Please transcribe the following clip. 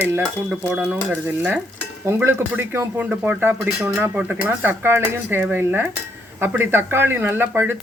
இல்லை, பூண்டு போடணுங்கிறது இல்லை. உங்களுக்கு பிடிக்கும் பூண்டு போட்டால் பிடிக்கும்னா போட்டுக்கலாம். தக்காளியும் தேவையில்லை. அப்படி தக்காளி நல்லா பழுத்து.